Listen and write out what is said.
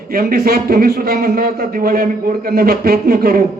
MD साहेब, तुम्ही सुद्धा म्हणलं होता दिवाळी आम्ही गोड करण्याचा प्रयत्न करू.